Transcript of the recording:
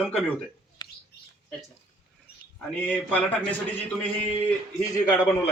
कमी होते. आणि पाला टाकण्यासाठी जी तुम्ही ही जी गाडा बनवला.